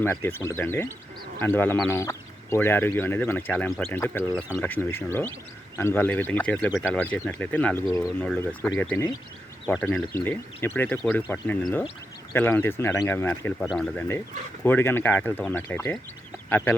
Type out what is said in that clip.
మేత తీసుకుంటుందండి. అందువల్ల మనం కోడి ఆరోగ్యం అనేది మనకు చాలా ఇంపార్టెంట్ పిల్లల సంరక్షణ విషయంలో. అందువల్ల ఈ విధంగా చేతిలో పెట్టి అలవాటు చేసినట్లయితే నాలుగు నోళ్ళుగా స్పీడ్గా తిని పొట్ట నిండుతుంది. ఎప్పుడైతే కోడికి పొట్ట నిండిందో పిల్లల్ని తీసుకుని ఎడంగా మేతకి వెళ్ళిపోతూ ఉంటుందండి. కోడి కనుక ఆకలితో ఉన్నట్లయితే ఆ పిల్ల.